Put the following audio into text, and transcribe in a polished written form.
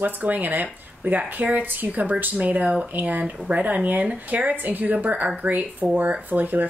What's going in it? We got carrots, cucumber, tomato, and red onion. Carrots and cucumber are great for follicular